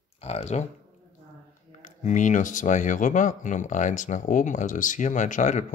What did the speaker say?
Also minus 2 hier rüber und um 1 nach oben, also ist hier mein Scheitelpunkt.